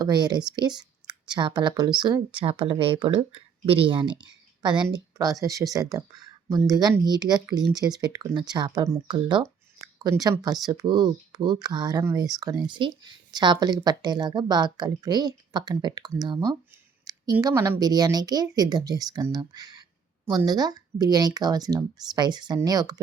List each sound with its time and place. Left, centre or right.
0.0 s speech: centre